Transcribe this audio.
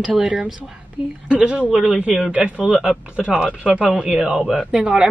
Until later, I'm so happy. This is literally huge. I filled it up to the top, so I probably won't eat it all, but thank God.